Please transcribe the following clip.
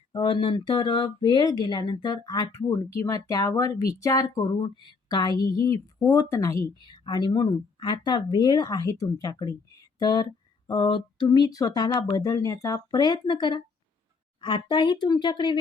नंतर वेळ गेल्यानंतर आठवून किंवा त्यावर विचार करून काहीही होत नाही. आणि म्हणून आता वेळ आहे तुमच्याकडे, तर तुम्ही स्वतःला बदलण्याचा प्रयत्न करा. आताही तुमच्याकडे.